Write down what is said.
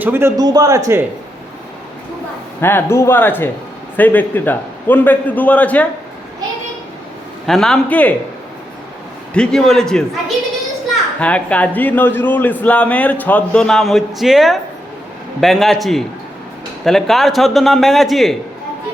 ছবিতে দুবার আছে। হ্যাঁ, দুবার আছে সেই ব্যক্তিটা। কোন ব্যক্তি দুবার আছে? হ্যাঁ, নাম কি? ঠিকই বলেছিস। হ্যাঁ, কাজী নজরুল ইসলামের ছদ্মনাম হচ্ছে ব্যাঙাচি। তাহলে কার ছদ্মনাম ব্যাঙাচি?